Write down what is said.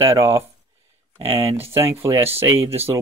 that off, and thankfully I saved this little